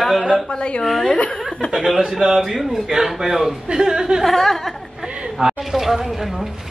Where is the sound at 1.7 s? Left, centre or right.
Centre.